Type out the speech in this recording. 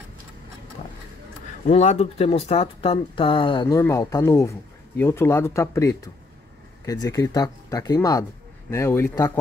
Tá. Um lado do termostato tá normal, tá novo. E outro lado tá preto. Quer dizer que ele tá queimado, né? Ou ele tá